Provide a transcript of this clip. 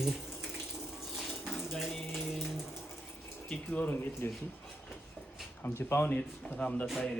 गाई टिकवीवरून घेतली होती. आमचे पाहुणे आहेत रामदास आहे.